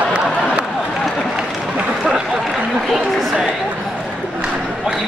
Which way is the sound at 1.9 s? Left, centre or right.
Centre.